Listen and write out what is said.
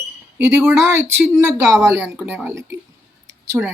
ఇది కూడా చిన్నగా కావాలి అనుకునే వాళ్ళకి చూడండి.